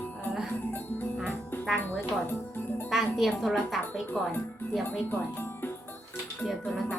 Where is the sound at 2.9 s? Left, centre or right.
Centre.